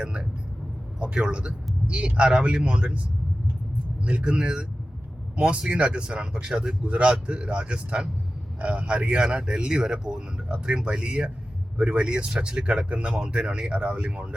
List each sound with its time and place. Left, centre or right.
0.0 s speech: right
4.0 s speech: right
6.8 s speech: right